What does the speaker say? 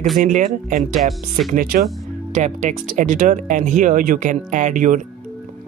Magazine layer and tap signature, tap text editor, and here you can add your